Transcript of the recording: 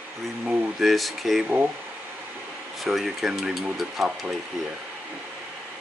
Remove this cable so you can remove the top plate here.